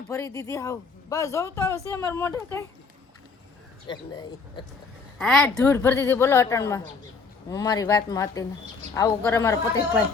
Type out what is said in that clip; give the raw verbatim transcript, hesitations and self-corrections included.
ભરી દીધી હાવ. બસ જોવું તો છે મારા મોઢે કઈ. હા, ધૂળ ભરી દીધી બોલો અટણમાં. હું મારી વાતમાં હતી ને આવું કરે મારા પતિભાઈ.